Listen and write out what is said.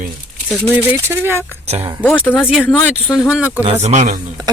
Це гнойовий черв'як. Так. Боже, то у нас є гной, то сон на нас. Нас нема на гною.